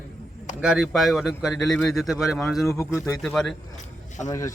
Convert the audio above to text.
গাড়ি পায়, অনেক গাড়ি ডেলিভারি দিতে পারে, মানুষজন উপকৃত হইতে পারে। আমরা।